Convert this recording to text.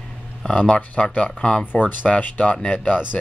Unlocktotalk.com/.net.z.